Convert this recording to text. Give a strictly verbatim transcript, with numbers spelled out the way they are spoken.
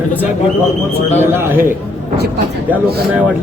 त्यांचा बी फॉर्म सुटलेला आहे. त्या लोकांना वाटलं.